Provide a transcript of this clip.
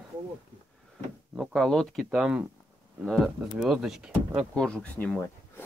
Колодки. Ну, колодки там на звездочке, на кожух снимать.